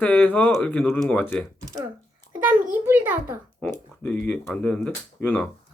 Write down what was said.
상태에서 이렇게 누르는 거 맞지? 응. 그다음 입을 닫아. 어, 근데 이게 안 되는데? 유나.